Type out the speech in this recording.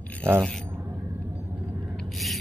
Claro.